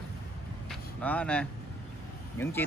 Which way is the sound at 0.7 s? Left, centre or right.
Centre.